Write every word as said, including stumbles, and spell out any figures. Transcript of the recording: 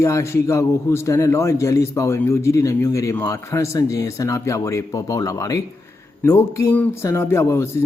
ရှီကာဂို၊ဟူစတန်နဲ့လော့အိန်ဂျလိစ်ပါဝင်မြို့ကြီးတွေနဲ့မြို့ငယ်တွေမှာ Trump ဆန့်ကျင်ရေးဆန္ဒပြပွဲတွေပေါ်ပေါက်လာပါတယ်။ No King ဆန္ဒပြပွဲကိုစီ